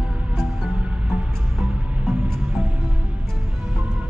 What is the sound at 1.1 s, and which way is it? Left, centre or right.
Music, right.